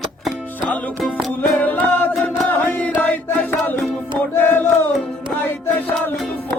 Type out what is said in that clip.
শালুক ফুলের লাজ নাই, রাইতে শালুক ফোটেলো, রাইতে শালুক।